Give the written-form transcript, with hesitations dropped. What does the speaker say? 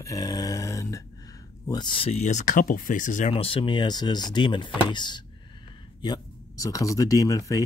And let's see, he has a couple faces there. I'm assuming he has his demon face. Yep, so it comes with the demon face.